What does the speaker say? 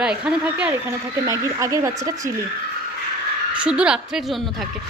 এখানে থাকে, আর এখানে থাকে ম্যাগির আগের বাচ্চাটা চিলি, শুধু রাত্রের জন্য থাকে।